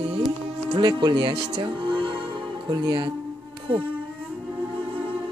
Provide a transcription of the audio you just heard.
블랙 골리앗이죠. 골리앗 4.